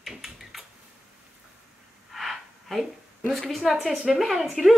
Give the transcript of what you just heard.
Hej. Nu skal vi snart til at svømmehallen. Skal du